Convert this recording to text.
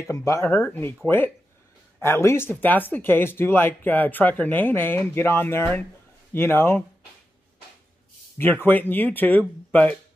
Him butt hurt and he quit? At least if that's the case, do like Trucker Nene and get on there and, you know, you're quitting YouTube, but